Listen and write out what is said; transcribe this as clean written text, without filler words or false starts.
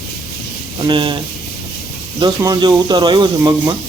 અને 10 મણ જેવો ઉતારો આવ્યો છે મગમાં.